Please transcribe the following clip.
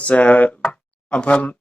Це